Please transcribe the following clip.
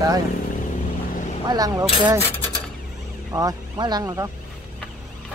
Đây. Máy lăn là ok. Rồi, máy lăn rồi con.